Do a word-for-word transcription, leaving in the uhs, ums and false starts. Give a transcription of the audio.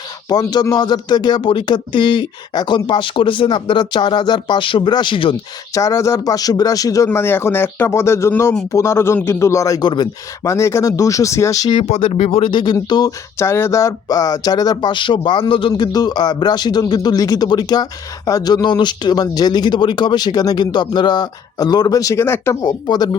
পঞ্চান্ন হাজার থেকে পরীক্ষার্থী এখন পাশ করেছেন আপনারা চার হাজার পাঁচশো বিরাশি জন। চার হাজার পাঁচশো বিরাশি জন মানে এখন একটা পদের জন্য পনেরো জন কিন্তু লড়াই করবেন। মানে এখানে দুইশো ছিয়াশি পদের বিপরীতে কিন্তু চার হাজার চার হাজার পাঁচশো বাহান্ন জন কিন্তু বিরাশি জন কিন্তু লিখিত পরীক্ষা জন্য অনুষ্ঠিত, মানে যে লিখিত পরীক্ষা হবে সেখানে কিন্তু আপনারা লড়বেন, সেখানে একটা পদের।